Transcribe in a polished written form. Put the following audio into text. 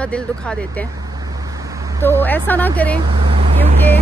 दिल दुखा देते हैं। तो ऐसा ना करें, क्योंकि।